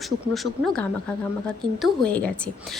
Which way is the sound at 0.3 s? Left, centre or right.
Centre.